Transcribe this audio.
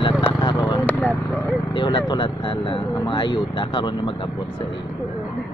Hulat ta karon. Ti hulat-hulat ta lang ang mga ayuda karon nga mag-abot sa iyo.